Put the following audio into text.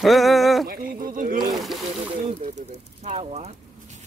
Ê. Xa quá.